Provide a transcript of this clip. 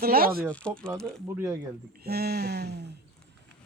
Bir araya topladı, buraya geldik. Yani. He.